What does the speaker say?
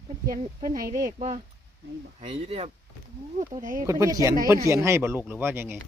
เพิ่นเขียนเพิ่นให้เลขบ่ ให้บ่ ให้อยู่เด้ครับ โอ้ตัวใด เพิ่นเขียนให้บ่ลูกหรือว่ายังไง